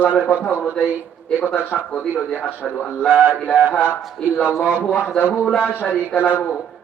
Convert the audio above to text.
কথা অনুযায়ী একথার সাক্ষ্য দিল যে আশহাদু আল্লা ইলাহা ইল্লাল্লাহু ওয়াহদাহু লা শারীকা লাহু।